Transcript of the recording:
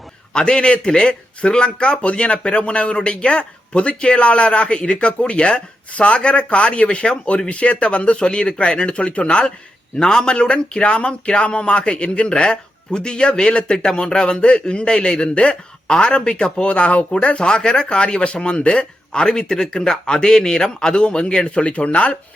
அதே நேரத்திலே ஸ்ரீலங்கா பொதுஜன பெரமுனவினுடைய பொதுச் செயலாளராக இருக்கக்கூடிய சாகர காரியவசம் ஒரு விஷயத்தை வந்து சொல்லியிருக்கிறார். என்னன்னு சொல்லி சொன்னால், நாமலுடன் கிராமம் கிராமமாக என்கின்ற புதிய வேலை திட்டம் ஒன்றை வந்து இண்டையில இருந்து ஆரம்பிக்க போவதாக கூட சாகர காரியவசம் வந்து அறிவித்திருக்கின்ற அதே நேரம், அதுவும் எங்கேன்னு சொல்லி சொன்னால்,